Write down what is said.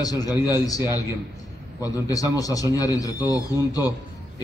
Hacen realidad, dice alguien. Cuando empezamos a soñar entre todos juntos.